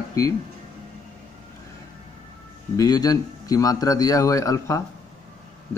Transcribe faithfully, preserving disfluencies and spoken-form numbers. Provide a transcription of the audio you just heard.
की वियोजन की मात्रा दिया हुआ है अल्फा।